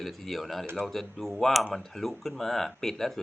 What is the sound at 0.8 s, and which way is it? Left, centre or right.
Speech, centre.